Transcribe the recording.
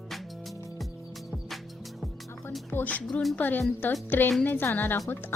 आपण पोशग्रूनपर्यंत ट्रेनने जाणार आहोत.